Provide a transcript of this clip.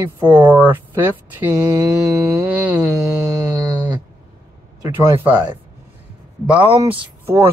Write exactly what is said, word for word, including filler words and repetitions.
Four, fifteen through twenty-five. Baum's fourth.